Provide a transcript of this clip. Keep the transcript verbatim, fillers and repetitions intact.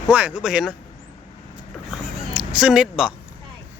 ห้วยคือบ่เห็นนะ ซื้อนิดบ่ ใช่